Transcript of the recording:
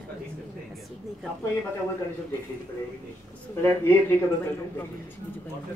आपको ये बता हुआ कंडीशन देख लीजिए पहले ये एप्लीकेबल करके देख लीजिए।